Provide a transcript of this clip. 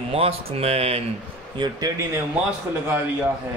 Mask man, ये teddy ने mask लगा लिया है।